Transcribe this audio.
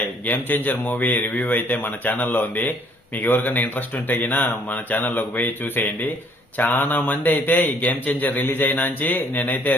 Game changer movie review అయితే మన ఛానల్లో ఉంది. మీకు ఎవరికైనా ఇంట్రెస్ట్ ఉంటే గినా మన ఛానల్లోకి పోయి చూసేయండి. చాలా మంది అయితే ఈ game changer release అయినాంచి నేనైతే